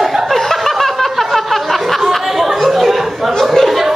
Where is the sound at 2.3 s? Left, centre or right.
Centre.